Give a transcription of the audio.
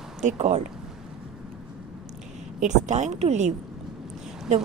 They called. It's time to leave. The